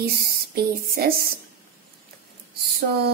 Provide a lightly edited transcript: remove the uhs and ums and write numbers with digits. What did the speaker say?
Spaces. So